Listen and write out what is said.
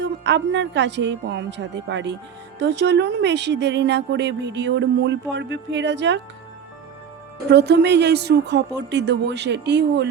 আপনার কাছেই পৌঁছাতে পারে। তো চলুন বেশি দেরি না করে ভিডিওর মূল পর্বে ফেরা যাক। প্রথমে যেই সুখবরটি দেবো সেটি হলো,